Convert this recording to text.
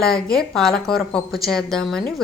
అలాగే పాలకూర పప్పు చేద్దామని.